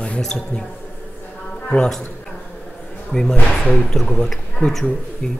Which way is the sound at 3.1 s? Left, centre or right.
Centre.